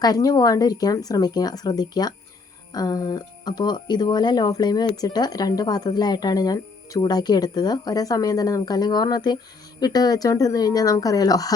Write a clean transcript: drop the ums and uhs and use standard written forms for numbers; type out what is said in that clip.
കരിഞ്ഞു പോകാണ്ടിരിക്കാൻ ശ്രദ്ധിക്കുക. അപ്പോൾ ഇതുപോലെ ലോ ഫ്ലെയിമിൽ വെച്ചിട്ട് രണ്ട് പാത്രത്തിലായിട്ടാണ് ഞാൻ ചൂടാക്കി എടുത്തത്. ഒരേ സമയം തന്നെ നമുക്ക് അല്ലെങ്കിൽ ഒരെണ്ണത്തിൽ ഇട്ട് വെച്ചുകൊണ്ടിരുന്ന് കഴിഞ്ഞാൽ നമുക്കറിയാലോ.